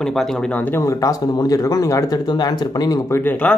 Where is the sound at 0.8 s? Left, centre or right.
Left.